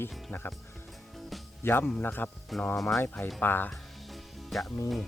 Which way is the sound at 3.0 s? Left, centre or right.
Left.